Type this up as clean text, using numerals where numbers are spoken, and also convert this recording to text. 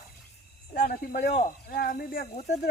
એટલે આ નથી મળ્યો. અરે અમે બે ગોત જ.